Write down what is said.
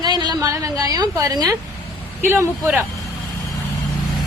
வெங்காயம் நல்லா மலை வெங்காயம் பாருங்க, கிலோ 30 ரூபா.